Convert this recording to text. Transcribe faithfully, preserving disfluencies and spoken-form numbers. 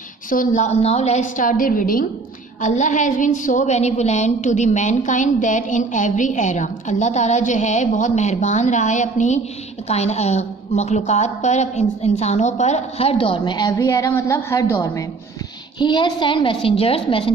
So now let's start the reading. Allah has been so benevolent to the mankind that in every era, अल्लाह ताला जो है बहुत मेहरबान रहा है अपनी मखलूक़ात पर, इंसानों पर हर दौर में। एवरी एरा मतलब हर दौर में। He has sent messengers.